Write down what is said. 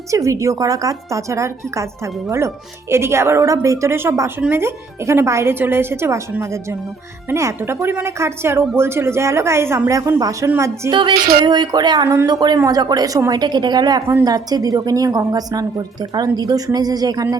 হচ্ছে ভিডিও করা কাজ, তাছাড়া আর কি কাজ থাকবে বলো। এদিকে আবার ওরা ভেতরে সব বাসন মেজে এখানে বাইরে চলে এসেছে বাসন মাজার জন্য, মানে এতটা পরিমাণে খাটছে। আর ও বলছিল যে হ্যালো গাইজ, আমরা এখন বাসন মাজছি। তো বেশ হই হই করে আনন্দ করে মজা করে সময়টা কেটে গেল। এখন যাচ্ছে দিদোকে নিয়ে গঙ্গা স্নান করতে, কারণ দিদো শুনেছে যে এখানে।